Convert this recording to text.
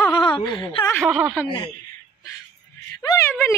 ହଁ, ନା। ମୁଁ ହେବିନି।